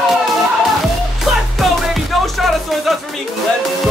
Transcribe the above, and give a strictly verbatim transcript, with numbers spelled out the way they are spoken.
Let's go, baby. No shot of soy sauce for me. Let's go.